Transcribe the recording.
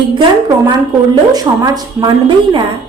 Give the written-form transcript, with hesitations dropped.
বিজ্ঞান প্রমাণ করলেও সমাজ মানবেই না।